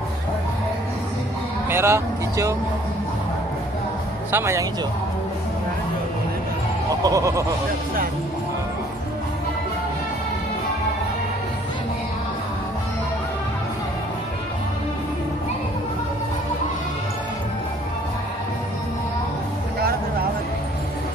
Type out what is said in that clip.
Merah, hijau, sama yang hijau. Oh. Besar.